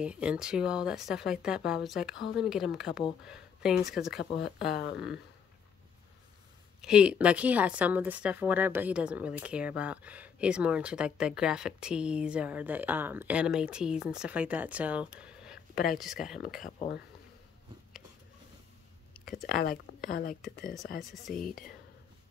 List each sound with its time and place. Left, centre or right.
0.0 s speech: centre
6.8 s speech: centre
16.3 s speech: left
19.4 s speech: left
21.0 s speech: centre